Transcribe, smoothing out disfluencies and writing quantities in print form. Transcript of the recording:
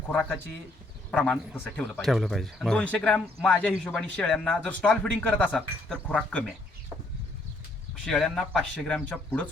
खुराकाची प्रमाण तसं ठेवलं पाहिजे. ठेवलं पाहिजे. आणि 200 ग्रॅम माझ्या हिशोबाने शेळ्यांना जर स्टॉल फिडिंग करत असाल तर खुराक कमी आहे. शेळ्यांना 500 ग्रॅमच्या पुढंच.